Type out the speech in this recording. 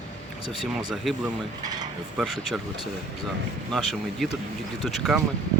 За всіма загиблими, в першу чергу це за нашими діточками.